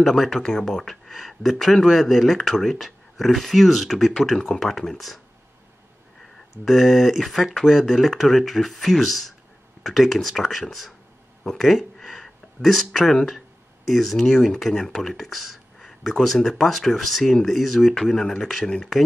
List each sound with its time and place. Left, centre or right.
0.0 s speech: centre
6.6 s speech: centre
12.2 s a sound: centre
13.8 s speech: centre